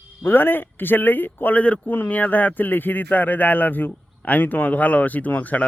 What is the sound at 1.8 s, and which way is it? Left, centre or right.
Speech, left.